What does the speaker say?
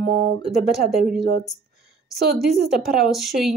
the better the results. So this is the part I was showing.